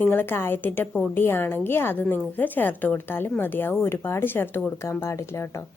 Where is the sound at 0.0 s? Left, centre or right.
Left.